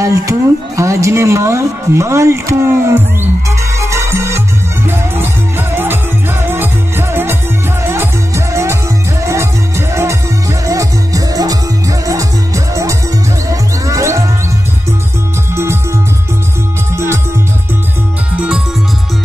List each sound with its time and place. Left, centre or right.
0.0 s speech: right
3.8 s music: right
4.8 s music: right
9.2 s music: right
10.7 s music: right
12.1 s music: right
15.5 s music: right
16.9 s music: right